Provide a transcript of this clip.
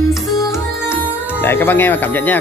Đấy, các bác nghe và cảm nhận nha.